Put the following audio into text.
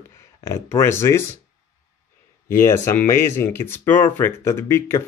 And press this. Yes, amazing, it's perfect. That big